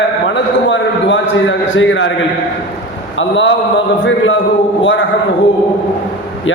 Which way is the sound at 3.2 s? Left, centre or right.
Left.